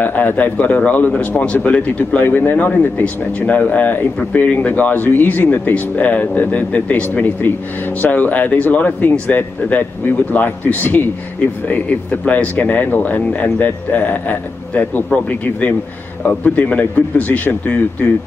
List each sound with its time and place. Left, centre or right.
0.0 s speech: left